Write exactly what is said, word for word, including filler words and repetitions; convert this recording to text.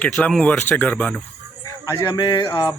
કેટલામું વર્ષ છે ગરબાનું? આજે અમે અ,